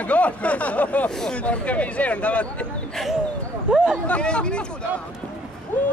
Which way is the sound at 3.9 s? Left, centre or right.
Left.